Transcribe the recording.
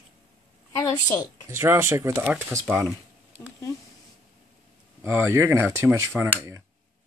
Rattleshake. It's Rattleshake with the octopus bottom. Mm-hmm. Oh, you're going to have too much fun, aren't you?